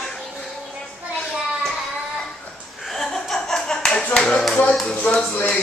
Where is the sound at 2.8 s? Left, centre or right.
Centre.